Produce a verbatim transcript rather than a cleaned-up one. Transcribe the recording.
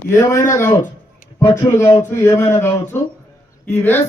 ఏమైనా కావచ్చు, పక్షులు కావచ్చు, ఏమైనా కావచ్చు. ఈ వేస్ట్.